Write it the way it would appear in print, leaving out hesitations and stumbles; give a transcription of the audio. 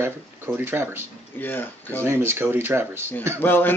Cody Travers. Yeah. His name is Cody Travers. Yeah. Well, and